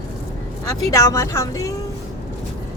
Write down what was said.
อ่ะพี่ดาวมาทำดิ